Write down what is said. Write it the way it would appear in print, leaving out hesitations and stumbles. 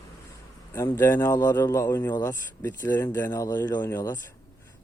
Hem DNA'larıyla oynuyorlar. Bitkilerin DNA'larıyla oynuyorlar.